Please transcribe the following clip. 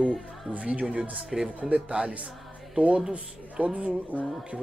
O vídeo onde eu descrevo com detalhes todos o que